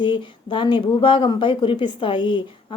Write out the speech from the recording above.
దాన్ని భూభాగంపై కురిపిస్తాయి.